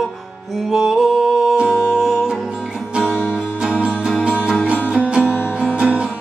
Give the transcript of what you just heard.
Oh.